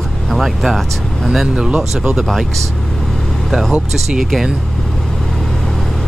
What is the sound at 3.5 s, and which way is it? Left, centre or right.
Speech, centre.